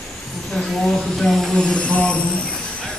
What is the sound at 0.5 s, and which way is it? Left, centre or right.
Speech, centre.